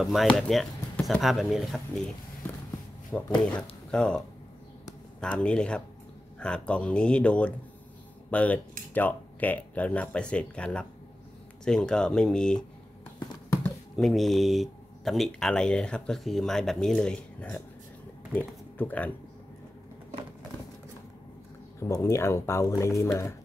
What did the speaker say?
ไม้แบบเนี้ยสภาพแบบนี้เลยครับนี่ บอกนี่ครับก็ตามนี้เลยครับ หากกล่องนี้โดน เปิดเจาะแกะกรุณาปฏิเสธการรับ ซึ่งก็ไม่มีตำหนิอะไรเลยนะครับ ก็คือไม้แบบนี้เลยนะครับ นี่ทุกอัน บอกมีอั่งเปาในนี้มา